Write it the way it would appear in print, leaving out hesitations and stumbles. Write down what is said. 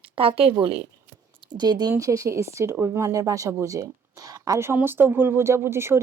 কাকে বলি? যে দিন শেষে স্ত্রীর অভিমানের ভাষা বুঝে আর সমস্ত ভুল বোঝাবুঝি।